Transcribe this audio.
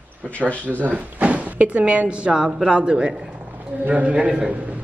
What trash is that? It's a man's job, but I'll do it. You're not doing anything.